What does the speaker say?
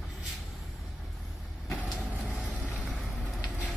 (no speech)